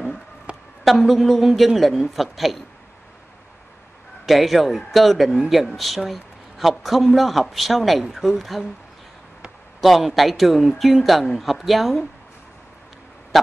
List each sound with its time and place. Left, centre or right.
0.5 s a sound: centre
0.8 s speech: centre
4.3 s speech: centre
9.8 s speech: centre